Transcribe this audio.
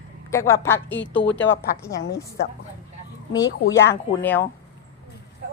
จักว่าผักอีตู จักว่าผักอีหยัง มีคู่อย่างคู่แนว